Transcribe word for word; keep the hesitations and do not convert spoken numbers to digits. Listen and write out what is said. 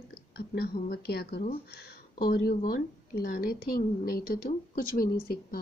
अपना होमवर्क किया करो, or you won't learn a thing, नहीं तो तुम कुछ भी नहीं सीख पाओ।